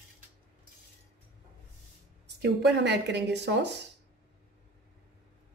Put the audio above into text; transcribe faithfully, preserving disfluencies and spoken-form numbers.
इसके ऊपर हम ऐड करेंगे सॉस।